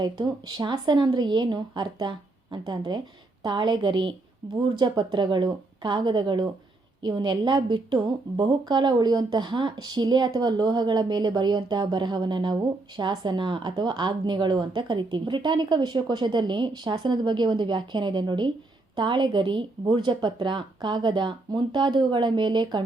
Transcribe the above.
ಆಯಿತು. ಶಾಸನ ಅಂದರೆ ಏನು ಅರ್ಥ ಅಂತ ಅಂದರೆ, ತಾಳೆಗರಿ, ಬೂರ್ಜಪತ್ರಗಳು, ಕಾಗದಗಳು ಇವನ್ನೆಲ್ಲ ಬಿಟ್ಟು ಬಹುಕಾಲ ಉಳಿಯುವಂತಹ ಶಿಲೆ ಅಥವಾ ಲೋಹಗಳ ಮೇಲೆ ಬರೆಯುವಂತಹ ಬರಹವನ್ನು ನಾವು ಶಾಸನ ಅಥವಾ ಆಜ್ಞೆಗಳು ಅಂತ ಕರಿತೀವಿ. ಬ್ರಿಟಾನಿಕ ವಿಶ್ವಕೋಶದಲ್ಲಿ ಶಾಸನದ ಬಗ್ಗೆ ಒಂದು ವ್ಯಾಖ್ಯಾನ ಇದೆ ನೋಡಿ. ತಾಳೆಗರಿ, ಬೂರ್ಜಪತ್ರ, ಕಾಗದ ಮುಂತಾದವುಗಳ ಮೇಲೆ.